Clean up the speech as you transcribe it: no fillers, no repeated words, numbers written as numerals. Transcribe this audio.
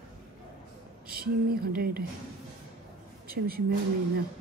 ཕྱི་མི་ག་འདྲ་ཡིན་རེད། ཆེ་རུ་ཞིག་མེད་མེད་ན།